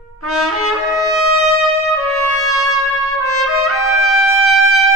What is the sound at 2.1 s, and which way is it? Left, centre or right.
Trumpet, right.